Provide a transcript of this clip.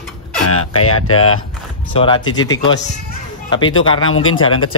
Nah, kayak ada suara cici tikus. Tapi itu karena mungkin jarang ke.